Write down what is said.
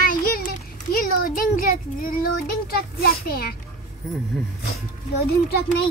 ये loading truck जाते हैं। लोडिंग ट्रक नहीं।